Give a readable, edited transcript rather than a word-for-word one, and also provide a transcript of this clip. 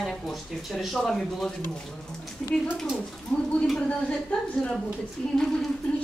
Коштів, через що вам і було відмовлено. Теперь вопрос. Мы будем продолжать так же работать или мы будем включать?